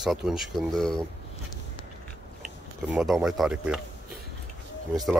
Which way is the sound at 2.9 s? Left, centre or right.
Centre.